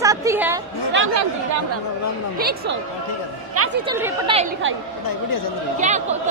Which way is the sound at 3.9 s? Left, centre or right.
Centre.